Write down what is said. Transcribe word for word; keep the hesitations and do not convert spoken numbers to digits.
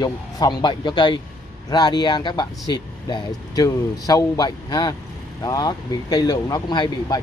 Dụng phòng bệnh cho cây Radian, các bạn xịt để trừ sâu bệnh ha. Đó, vì cây lựu nó cũng hay bị bệnh.